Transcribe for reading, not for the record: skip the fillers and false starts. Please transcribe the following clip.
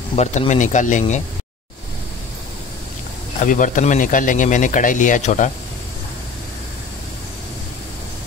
बर्तन में निकाल लेंगे। अभी बर्तन में निकाल लेंगे। मैंने कढ़ाई लिया है छोटा।